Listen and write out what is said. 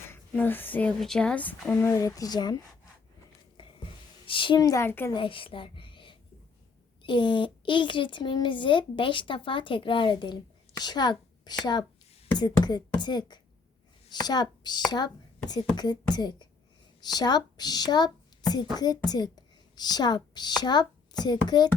Nasıl yapacağız onu öğreteceğim. Şimdi arkadaşlar, ilk ritmimizi 5 defa tekrar edelim. Şap şap tıkı tık. Şap şap tıkı tık. Şap şap tıkı tık. Şap şap tıkı.